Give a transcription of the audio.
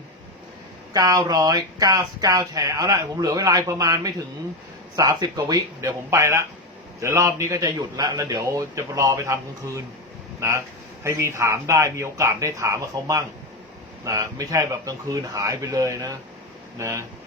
999 แชร์เอาละผมเหลือเวลาประมาณไม่ถึง 30 กว่าวิ เดี๋ยวผมไปละ เดี๋ยวรอบนี้ก็จะหยุดละแล้วเดี๋ยวจะรอไปทำกลางคืนนะ ให้มีถามได้มีโอกาสได้ถามกับเขามั่ง นะไม่ใช่แบบกลางคืนหายไปเลยนะ